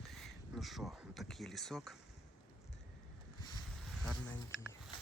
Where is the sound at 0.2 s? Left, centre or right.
Centre.